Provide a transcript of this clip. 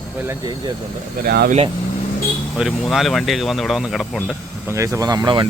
അപ്പോൾ എല്ലാം ചേഞ്ച് ചെയ്തിട്ടുണ്ട്. അപ്പോൾ രാവിലെ ഒരു 3-4 വണ്ടിയൊക്കെ വന്ന് ഇവിടെ വന്ന് കിടപ്പുണ്ട്. അപ്പം ഗൈസ്, അപ്പോൾ നമ്മുടെ വണ്ടി.